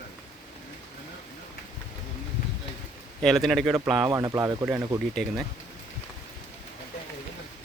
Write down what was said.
ഏലത്തിനിടയ്ക്കൂടെ പ്ലാവാണ്, പ്ലാവക്കൂടെയാണ് കൊടിയിട്ടേക്കുന്നത്.